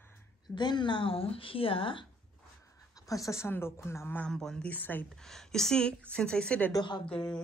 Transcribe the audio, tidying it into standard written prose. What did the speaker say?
Then now here, hapa sasa ndo kuna mambo on this side. You see, since I said I don't have the